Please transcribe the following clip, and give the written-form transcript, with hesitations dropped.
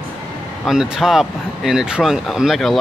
On the top and the trunk, I'm not gonna